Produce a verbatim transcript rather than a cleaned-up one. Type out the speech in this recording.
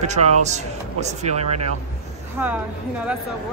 Trials, what's the feeling right now? Uh, you know, that's the